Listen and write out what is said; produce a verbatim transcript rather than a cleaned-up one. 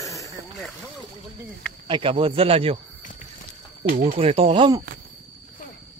Anh cảm ơn rất là nhiều. Ui ôi, con này to lắm.